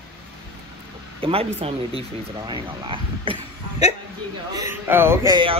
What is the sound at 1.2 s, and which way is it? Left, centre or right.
Speech, centre.